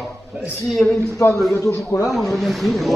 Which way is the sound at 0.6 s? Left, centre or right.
Centre.